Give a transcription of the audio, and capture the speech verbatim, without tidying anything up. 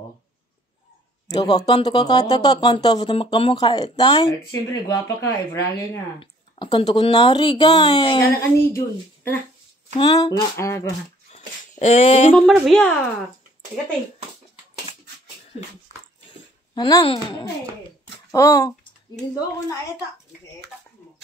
Ko kanto ka kata ka kanto fa makamu ka tay. Siyempre, gwapa ka, eh, brage nga. Akan to kunari ga eh. Ay, gala ka ni Jun. Tara. Ha? Nga, ano ba? Eh. Hindi mo man ba ya? Teka, tay. Anang. Oh. Ililoko na eta. Eta.